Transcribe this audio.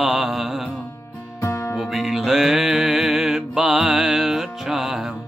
Will be led by a child.